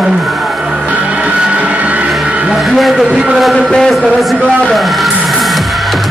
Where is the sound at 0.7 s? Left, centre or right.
Centre.